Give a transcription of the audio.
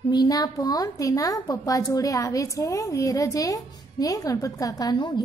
મીના પણ તેના પપ્પા જોડે આવે છે ગેરેજે ને ગણપત કાકાનું.